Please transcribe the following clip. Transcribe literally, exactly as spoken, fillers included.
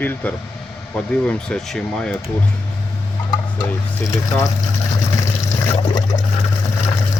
Фільтр. Подивимося, чи має тут цей силікат.